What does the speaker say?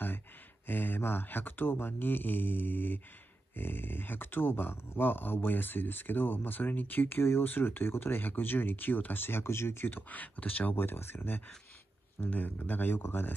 はい。まあ、110番に、110番は覚えやすいですけど、まあ、それに救急を要するということで、110に9を足して119と私は覚えてますけどね。なんかよくわかんない。